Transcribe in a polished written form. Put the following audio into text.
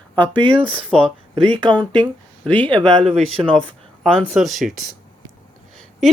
Appeals for recounting, re-evaluation of answer sheets.